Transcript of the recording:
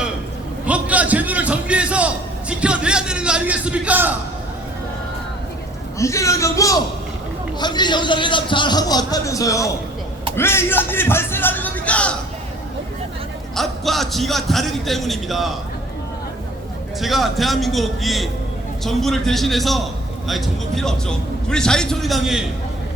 법과 제도를 정비해서 지켜내야 되는 거 아니겠습니까? 이재명 정부 한미 정상회담 잘 하고 왔다면서요. 왜 이런 일이 발생하는 겁니까? 앞과 뒤가 다르기 때문입니다. 제가 대한민국 이 정부를 대신해서, 아니 정부 필요 없죠. 우리 자유통일당이.